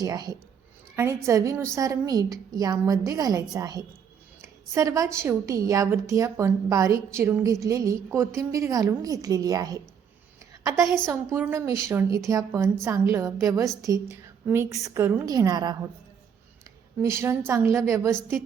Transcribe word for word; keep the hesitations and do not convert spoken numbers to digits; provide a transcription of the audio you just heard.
आहे आणि चवीनुसार मीठ यामध्ये घालायचं आहे. सर्वात शेवटी यावरती आपण बारीक चिरून घेतलेली कोथिंबीर घालून घेतलेली आहे. आता हे संपूर्ण मिश्रण इथे आपण चांगलं व्यवस्थित मिक्स करून घेणार आहोत. मिश्रण चांगलं व्यवस्थित.